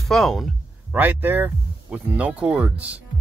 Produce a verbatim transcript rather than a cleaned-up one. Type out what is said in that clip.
Phone right there with no cords.